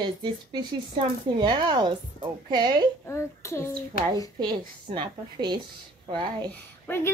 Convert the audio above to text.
This fish is something else, okay? Okay. It's fried fish, snapper fish, fry. We're